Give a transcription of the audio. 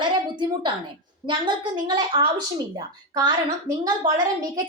ബുദ്ധിമുട്ടാണ്. ഞങ്ങൾക്ക് നിങ്ങളെ ആവശ്യമില്ല. കാരണം നിങ്ങൾ വളരെ മികച്ച.